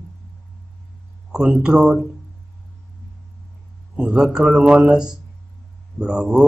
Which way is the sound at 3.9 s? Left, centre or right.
Centre.